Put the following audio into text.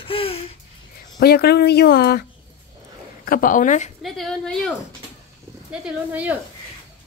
Bây giờ có lúc nó vô à? Các bạn nè. Lấy từ luôn thôi vô. Lấy từ luôn thôi vô.